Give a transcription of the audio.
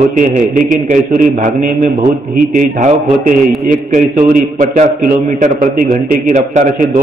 होते हैं, लेकिन कैसोरी भागने में बहुत ही तेज धावक होते हैं। एक कैसोरी 50 किलोमीटर प्रति घंटे की रफ्तार से दौड़।